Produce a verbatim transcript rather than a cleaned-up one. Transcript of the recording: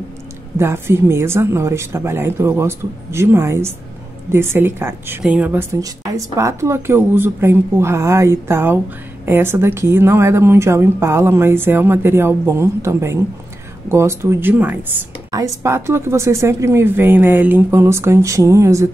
Dá firmeza na hora de trabalhar, então eu gosto demais desse alicate. Tenho bastante. A espátula que eu uso pra empurrar e tal, é essa daqui, não é da Mundial Impala, mas é um material bom também. Gosto demais. A espátula que vocês sempre me veem, né, limpando os cantinhos e